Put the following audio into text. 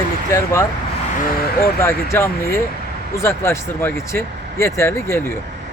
Özellikler var. Oradaki canlıyı uzaklaştırmak için yeterli geliyor.